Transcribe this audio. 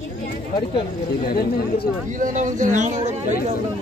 கீழே.